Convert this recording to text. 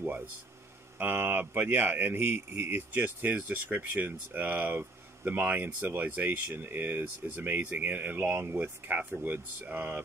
Was. But yeah, and he it's just his descriptions of the Mayan civilization is amazing, and along with Catherwood's